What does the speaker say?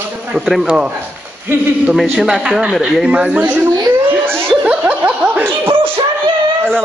Tô mexendo a câmera e a imagem não mexe. Que bruxaria é essa? Olha.